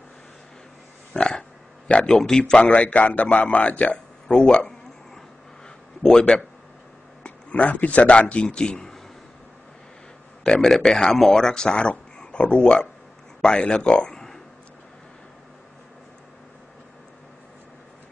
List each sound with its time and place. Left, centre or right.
1.1 s a sound: centre
1.9 s a man's voice: centre
6.0 s a man's voice: centre
7.2 s a man's voice: left
10.4 s a man's voice: centre
14.0 s a sound: centre